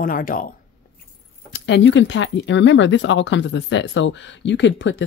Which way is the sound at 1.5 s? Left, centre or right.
Left.